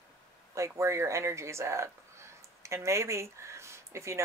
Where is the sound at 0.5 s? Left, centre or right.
Right.